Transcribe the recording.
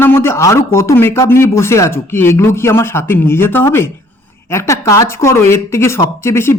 মধ্যে আরও কত মেকআপ নিয়ে বসে আছো, কি এগুলো কি আমার সাথে নিয়ে যেতে হবে? একটা কাজ করো, এর থেকে সবচেয়ে বেশি।